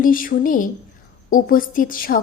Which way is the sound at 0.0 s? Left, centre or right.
Left.